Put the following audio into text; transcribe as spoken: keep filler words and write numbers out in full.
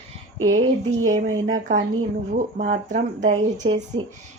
ఏది ఏమైనా కానీ నువ్వు మాత్రం దయచేసి.